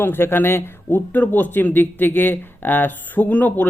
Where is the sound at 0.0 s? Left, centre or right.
Left.